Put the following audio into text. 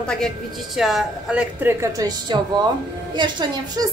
Tak jak widzicie, elektrykę częściowo. Jeszcze nie wszystko.